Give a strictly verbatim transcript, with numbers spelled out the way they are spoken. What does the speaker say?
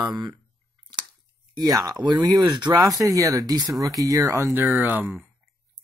Um, yeah, when he was drafted, he had a decent rookie year under, um,